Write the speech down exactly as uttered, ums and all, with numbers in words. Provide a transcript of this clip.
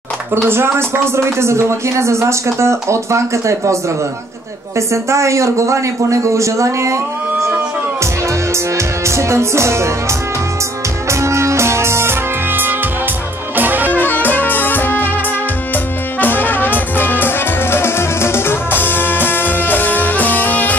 Продължаваме с поздравите за домакина, за Зашката. От Ванката е поздрава. Песента е Йорговани по негово желание. Ще танцувате.